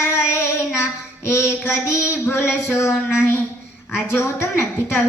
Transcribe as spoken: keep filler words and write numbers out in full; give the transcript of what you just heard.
રહેના, એ કદી ભૂલશો નહીં. આજે હું તમને પિતા.